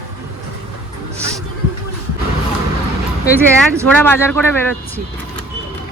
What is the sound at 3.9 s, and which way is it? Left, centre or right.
Speech, centre.